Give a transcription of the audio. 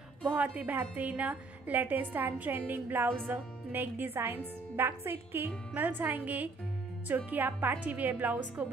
बहुत ही बेहतरीन latest and trending blouse neck designs back side के मिल जाएंगे, जो कि आप party wear blouse को।